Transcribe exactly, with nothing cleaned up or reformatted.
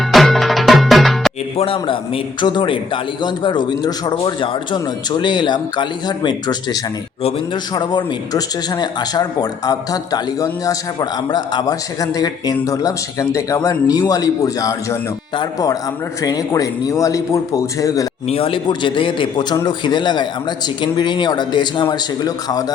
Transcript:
এরপর আমরা মেট্রো ধরে টালিগঞ্জ বা রবীন্দ্র সরোবর যাওয়ার জন্য চলে এলাম কালীঘাট মেট্রো স্টেশনে। রবীন্দ্র সরোবর মেট্রো স্টেশনে আসার পর, অর্থাৎ টালিগঞ্জে আসার পর আমরা আবার সেখান থেকে ট্রেন ধরলাম, সেখান থেকে আমরা নিউ আলিপুর যাওয়ার জন্য। তারপর আমরা ট্রেনে করে নিউ আলিপুর পৌঁছে গেলাম। নিউ আলিপুর যেতে যেতে প্রচণ্ড খিদে লাগায় আমরা চিকেন বিরিয়ানি অর্ডার দিয়েছিলাম, আর সেগুলো খাওয়া দাওয়া।